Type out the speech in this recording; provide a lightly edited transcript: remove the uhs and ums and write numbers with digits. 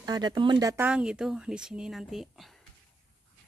Ada temen datang gitu di sini nanti.